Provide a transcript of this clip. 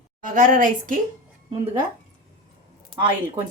బగారా రైస్కి ముందుగా ఆయిల్ కొంచెం.